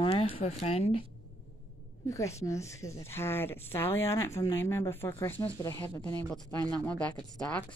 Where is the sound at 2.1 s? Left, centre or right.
Centre.